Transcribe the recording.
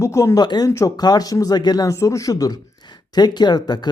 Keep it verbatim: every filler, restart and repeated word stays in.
Bu konuda en çok karşımıza gelen soru şudur. Tek yarıkta.